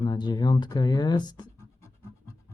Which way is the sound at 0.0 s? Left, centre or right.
Centre.